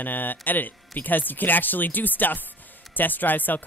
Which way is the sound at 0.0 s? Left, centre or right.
Left.